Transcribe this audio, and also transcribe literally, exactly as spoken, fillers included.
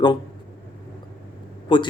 এবং পঁচিশ।